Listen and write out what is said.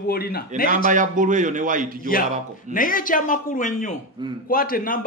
Bw'olina. Enamba ya blue eyo ne white gy'olabako. Naye ekyamakulu ennyo, kwata enamba.